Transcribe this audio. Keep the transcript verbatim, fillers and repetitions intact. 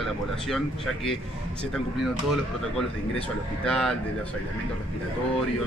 La población, ya que se están cumpliendo todos los protocolos de ingreso al hospital, de los aislamientos respiratorios.